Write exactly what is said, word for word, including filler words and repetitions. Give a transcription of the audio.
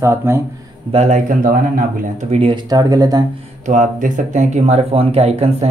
साथ में ही bell icon दबाना ना भूलें। तो वीडियो स्टार्ट कर लेते हैं। तो आप देख सकते हैं कि हमारे फ़ोन के आइकन्स हैं।